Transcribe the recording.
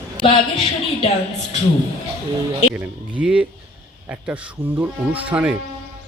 Bageshwari dance troupe. গেলেন, গিয়ে একটা সুন্দর অনুষ্ঠানে।